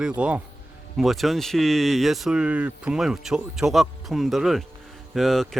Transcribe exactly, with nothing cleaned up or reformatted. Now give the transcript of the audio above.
그리고 뭐 전시 예술품을 조, 조각품들을 이렇게.